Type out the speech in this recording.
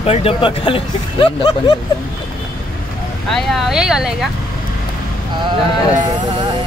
भाई डब्बा खा ले। तीन डब्बा निकलता। आया यही वाला है क्या?